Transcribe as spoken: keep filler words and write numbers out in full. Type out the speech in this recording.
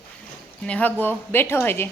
ને હગવો બેઠો હજે.